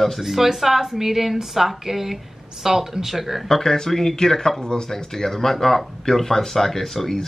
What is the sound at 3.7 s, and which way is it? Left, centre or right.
Speech, centre.